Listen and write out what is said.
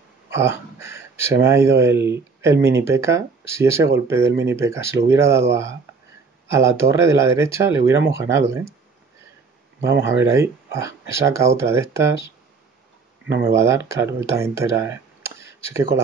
Ah, se me ha ido el mini P.E.K.K.A. Si ese golpe del mini P.E.K.K.A se lo hubiera dado a la torre de la derecha, le hubiéramos ganado, ¿eh? Vamos a ver ahí. Ah, me saca otra de estas. No me va a dar, claro, él también era. Es que con la